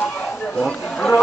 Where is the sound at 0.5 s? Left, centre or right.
Centre.